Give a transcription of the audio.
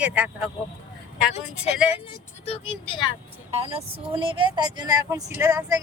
দেখাবো। এখন ছেলে জুতো কিনতে যাচ্ছে, এখন শু নিবে, তার জন্য এখন শিলেদাসে।